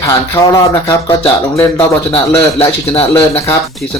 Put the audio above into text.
ผ่านเข้ารอบนะครับ ก็จะลงเล่นรอบรองชนะเลิศและชิงชนะเลิศนะครับที่ส